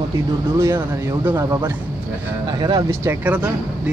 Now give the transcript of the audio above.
Mau tidur dulu ya, katanya. Ya udah nggak apa-apa deh. Akhirnya habis checker tuh di